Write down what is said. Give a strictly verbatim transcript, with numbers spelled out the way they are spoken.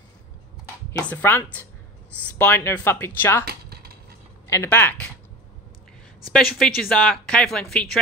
Here's the front, spine no front picture, and the back. Special features are Caveland featurette.